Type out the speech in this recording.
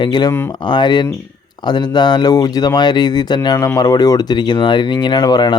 എങ്കിലും ആര്യൻ അതിന് നല്ല ഉചിതമായ രീതിയിൽ തന്നെയാണ് മറുപടി കൊടുത്തിരിക്കുന്നത്. ആര്യൻ ഇങ്ങനെയാണ് പറയണത്.